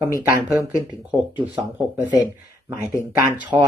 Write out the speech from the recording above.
ก็มีการเพิ่มขึ้นถึง 6.26% หมายถึงการช้อน